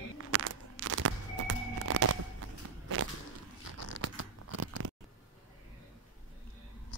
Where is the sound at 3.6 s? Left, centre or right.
Right.